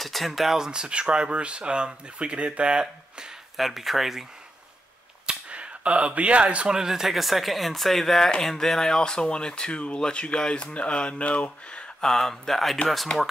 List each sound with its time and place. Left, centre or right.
0.0 s speech: centre
0.7 s speech: centre
3.5 s speech: centre
5.2 s a sound: right
6.8 s speech: centre; by 11.8 s left
12.0 s speech: centre